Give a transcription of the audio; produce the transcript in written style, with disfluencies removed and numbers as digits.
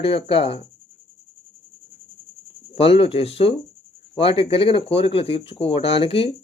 యొక్క పనులు చేస్తూ వాటికి కలిగిన కోరికలు తీర్చుకోవడానికి.